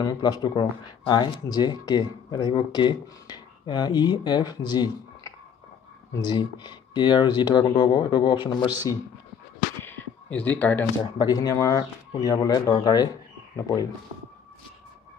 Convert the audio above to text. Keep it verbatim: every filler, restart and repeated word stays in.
আমি প্লাছটো কৰোঁ। I J K, ইয়াত আহিব K, E F G G K আৰু জি থকা কোনটো হ'ব? এইটো হ'ব option number C is the correct answer. বাকীখিনি আমাৰ উলিয়াবলৈ দৰকাৰেই নপৰিল।